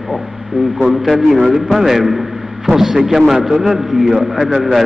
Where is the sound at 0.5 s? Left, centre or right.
Centre.